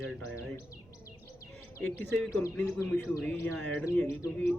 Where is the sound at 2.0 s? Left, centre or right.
Left.